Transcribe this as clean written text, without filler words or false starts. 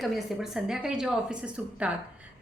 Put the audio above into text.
कमी असते, पण संध्याकाळी जेव्हा ऑफिसेस सुटतात.